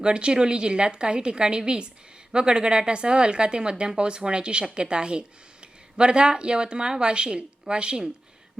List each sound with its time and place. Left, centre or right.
0.0 s speech: right